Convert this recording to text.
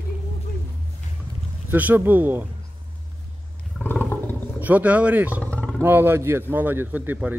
Це що було? Що ти говориш? Молодець, молодець, хоч ти пари.